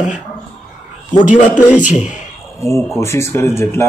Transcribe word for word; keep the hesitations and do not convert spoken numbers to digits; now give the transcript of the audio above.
મોટી વાત તો એ છે. હું કોશિશ કરીશ જેટલા.